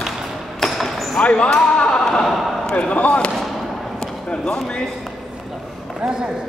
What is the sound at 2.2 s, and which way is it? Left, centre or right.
Speech, centre.